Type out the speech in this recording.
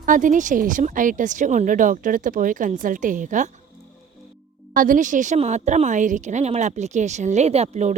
അതിനുശേഷം eye test കൊണ്ട് ഡോക്ടറെ അടുത്ത് പോയി കൺസൾട്ട് ചെയ്യുക. അതിനുശേഷം മാത്രമായിരിക്കണം നമ്മൾ ആപ്ലിക്കേഷനിൽ ഇത് അപ്ലോഡ്.